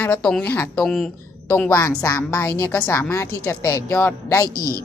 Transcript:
แล้วตรงนี้ค่ะตรงหว่าง3ใบเนี่ยก็สามารถที่จะแตกยอดได้อีก